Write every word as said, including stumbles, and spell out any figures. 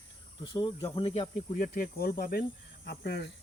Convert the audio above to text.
তো সো যখন নাকি আপনি কুরিয়ার থেকে কল পাবেন, আপনার।